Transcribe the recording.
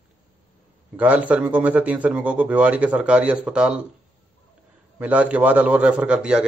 घायल श्रमिकों में से 3 श्रमिकों को भिवाड़ी के सरकारी अस्पताल में इलाज के बाद अलवर रेफर कर दिया गया।